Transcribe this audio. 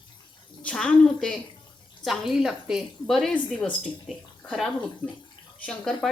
छान होते, चांगली लागते, बरेच दिवस टिकते, खराब होत नाही. शंकरपाळी.